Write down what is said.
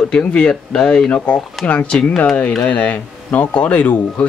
Tiếng Việt đây, nó có chức năng chính đây, đây này, nó có đầy đủ.